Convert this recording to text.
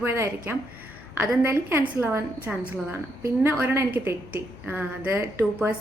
പോയതായിരിക്കാം. അതെന്തായാലും ക്യാൻസൽ ആവാൻ ചാൻസ് ഉള്ളതാണ്. പിന്നെ ഒരെണ്ണം എനിക്ക് തെറ്റി. അത് 2%